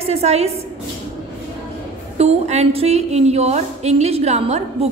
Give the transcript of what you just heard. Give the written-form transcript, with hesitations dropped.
Exercise 2 and 3 in your English grammar book.